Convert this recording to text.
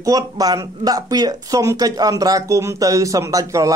គាត់បានដាក់ពាក្យសុំកិច្ចអន្តរាគមន៍ទៅសម្ដេចក្រឡា។